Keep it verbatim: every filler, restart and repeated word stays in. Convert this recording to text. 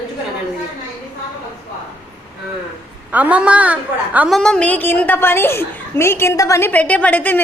అమ్మమ్మ, అమ్మమ్మ, మీకు ఇంత పని, మీకు ఇంత పని పెట్టే పడితే.